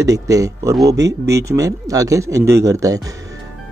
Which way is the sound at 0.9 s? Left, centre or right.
Right.